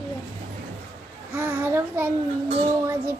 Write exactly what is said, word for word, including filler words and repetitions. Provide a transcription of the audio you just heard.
ହଁ, hello friend, ମୁଁ ଆଜି।